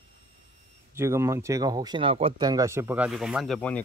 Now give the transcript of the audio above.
지금 제가 혹시나 꽃대인가 싶어 가지고 만져보니까.